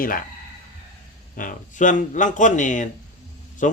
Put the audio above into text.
นี่ล่ะ ส่วนลางคนนี่